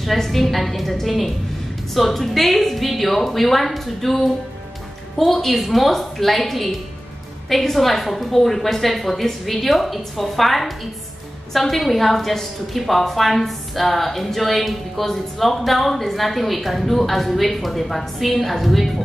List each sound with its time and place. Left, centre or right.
0.0 s speech: centre